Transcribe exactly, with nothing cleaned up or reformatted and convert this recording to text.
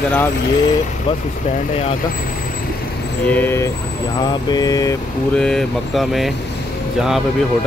जनाब ये bus stand है यहाँ का। ये यहाँ पे पूरे मक्का में जहाँ पे भी होटल।